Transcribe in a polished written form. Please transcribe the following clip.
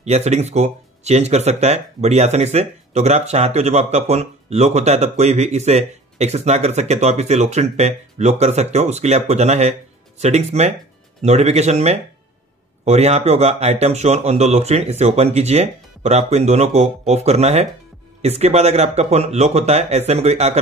या सेटिंग्स को चेंज कर सकता है बड़ी आसानी से। तो अगर आप चाहते हो जब आपका फोन लॉक होता है तब कोई भी इसे एक्सेस ना कर सके तो आप इसे लॉक स्क्रीन पे लॉक कर सकते हो। उसके लिए आपको जाना है सेटिंग्स में, नोटिफिकेशन में, और यहाँ पे होगा item shown on the lock screen, इसे ओपन कीजिए और आपको इन दोनों को ऑफ करना है। इसके बाद अगर आपका फोन लॉक होता है, ऐसे में कोई आकर